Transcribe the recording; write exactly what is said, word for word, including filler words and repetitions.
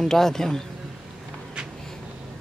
Ra theo.